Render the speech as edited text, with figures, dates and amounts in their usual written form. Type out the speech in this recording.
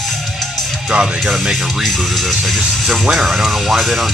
God, they got to make a reboot of this. It's a winner. I don't know why they don't